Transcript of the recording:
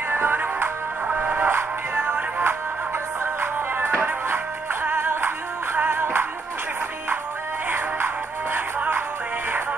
Beautiful, beautiful, you're so beautiful. Like the clouds, you drift me away, far away.